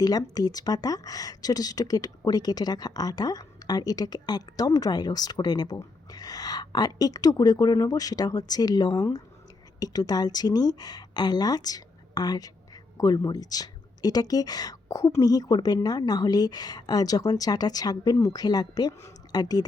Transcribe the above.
দিলাম তেজপাতা, ছোটো ছোটো করে কেটে রাখা আদা, আর এটাকে একদম ড্রাই রোস্ট করে নেব। আর একটু গুঁড়ো করে নেবো, সেটা হচ্ছে লং, একটু দালচিনি, এলাচ আর গোলমরিচ। এটাকে খুব মিহি করবেন না, নাহলে যখন চাটা ছাঁকবেন মুখে লাগবে। আর দিয়ে